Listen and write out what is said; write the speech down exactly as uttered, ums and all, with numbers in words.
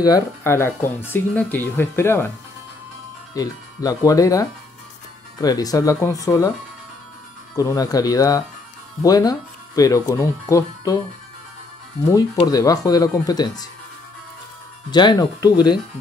Llegar a la consigna que ellos esperaban, el, la cual era realizar la consola con una calidad buena, pero con un costo muy por debajo de la competencia. Ya en octubre.